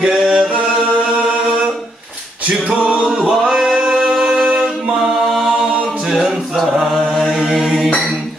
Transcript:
Together to pull wild mountain thyme.